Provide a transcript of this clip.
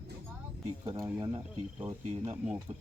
ติกรายนะติโตตินะโมพุท